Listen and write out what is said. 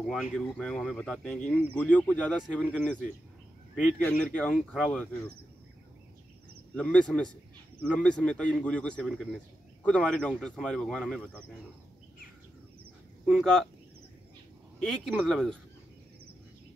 भगवान के रूप में वो हमें बताते हैं कि इन गोलियों को ज़्यादा सेवन करने से पेट के अंदर के अंग खराब हो जाते हैं दोस्तों। लंबे समय तक इन गोलियों को सेवन करने से खुद हमारे डॉक्टर्स, हमारे भगवान हमें बताते हैं दोस्तों। उनका एक ही मतलब है दोस्तों।